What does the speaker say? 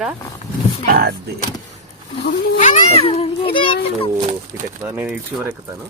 అది నువ్వు ఇటు ఎక్కుతా, నేను ఇటు చివరి ఎక్కుతాను.